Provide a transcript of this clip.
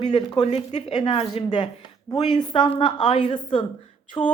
Kolektif enerjimde bu insanla ayrısın. Çoğu